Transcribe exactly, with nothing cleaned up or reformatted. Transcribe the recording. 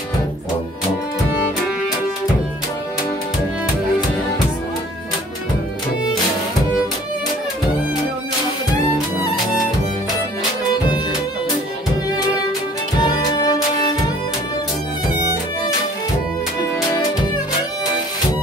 (no speech)